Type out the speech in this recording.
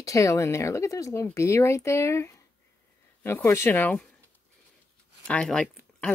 Detail in there. Look at, there's a little bee right there. And of course, you know, I